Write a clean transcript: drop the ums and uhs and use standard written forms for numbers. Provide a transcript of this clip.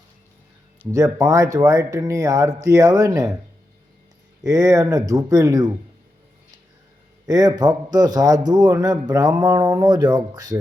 જે 5 વાઇટની આરતી આવે ને એ અને ધૂપેલિયું, એ ફક્ત સાધુ અને બ્રાહ્મણોનો જ હક છે.